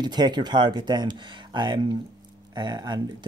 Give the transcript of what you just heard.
To take your target then, and